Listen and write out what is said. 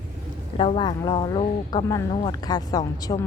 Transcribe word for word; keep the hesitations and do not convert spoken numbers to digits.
ระหว่างรอลูกก็มานวดค่ะสองชั่วโมง